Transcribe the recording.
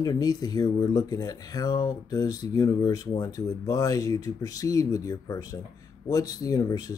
Underneath it here, we're looking at how does the universe want to advise you to proceed with your person? What's the universe's